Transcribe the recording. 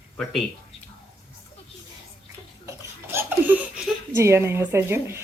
પટ્ટી. જીયા નહીં હશે જો.